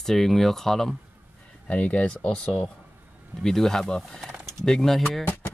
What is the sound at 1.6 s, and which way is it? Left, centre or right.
Speech, left.